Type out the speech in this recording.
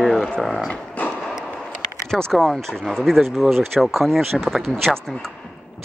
Tak. Chciał skończyć, no to widać było, że chciał koniecznie po takim ciasnym.